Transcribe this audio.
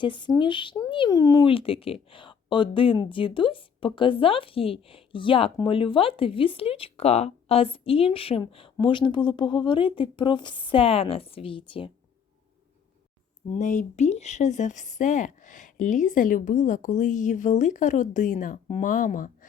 Смішні мультики. Один дідусь показав їй, як малювати віслючка, а з іншим можна було поговорити про все на світі. Найбільше за все Ліза любила, коли її велика родина, мама,